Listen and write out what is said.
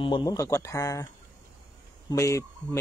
មុនក៏គាត់ថាមេ។